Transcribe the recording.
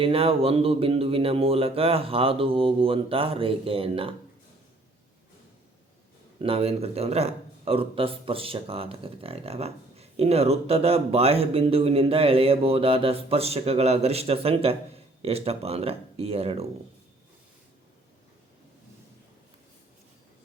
ಒಂದು ಬಿಂದುವಿನ ಮೂಲಕ ಹಾದು ಹೋಗುವಂತಹ ರೇಖೆಯನ್ನು ನಾವೇನು ಕರಿತೇವೆ ಅಂದ್ರೆ ವೃತ್ತ ಸ್ಪರ್ಶಕ ಅಂತ ಕರಿತಾ ಇದ್ದಾವ. ಇನ್ನು ವೃತ್ತದ ಬಾಹ್ಯ ಬಿಂದುವಿನಿಂದ ಎಳೆಯಬಹುದಾದ ಸ್ಪರ್ಶಕಗಳ ಗರಿಷ್ಠ ಸಂಖ್ಯೆ ಎಷ್ಟಪ್ಪ ಅಂದ್ರೆ 2.